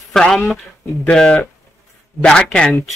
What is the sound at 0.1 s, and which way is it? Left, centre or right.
Speech, centre.